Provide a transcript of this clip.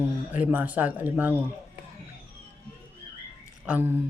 Alimasag, alimango. Ang